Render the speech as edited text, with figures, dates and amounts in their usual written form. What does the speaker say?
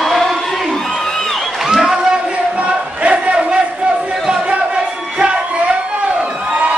OG. Y'all love hip hop? That's that West Coast hip hop. Y'all make some goddamn noise.